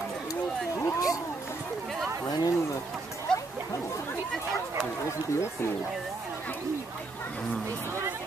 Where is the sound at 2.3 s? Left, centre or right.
Left.